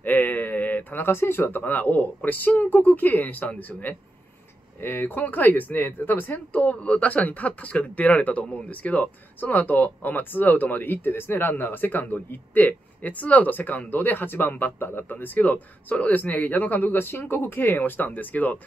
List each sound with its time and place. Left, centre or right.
0.0 s speech: left
4.7 s speech: left